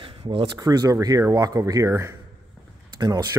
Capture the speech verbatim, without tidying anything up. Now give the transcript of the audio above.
Well, let's cruise over here, walk over here, and I'll show.